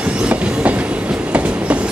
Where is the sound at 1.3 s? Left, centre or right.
Centre.